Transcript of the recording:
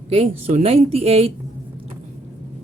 Okay, so 98.